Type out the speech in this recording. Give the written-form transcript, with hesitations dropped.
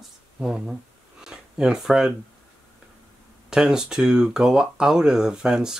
Mm-hmm. And Fred tends to go out of the fence